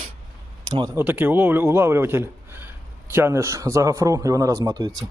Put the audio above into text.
От, отакий улавлюватель. Тянеш за гофру, і вона розматується.